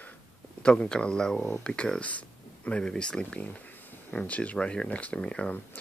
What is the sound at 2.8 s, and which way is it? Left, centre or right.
Speech, centre.